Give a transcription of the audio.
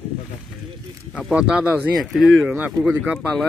Capotadazinha aqui, na curva de Campo Alegre.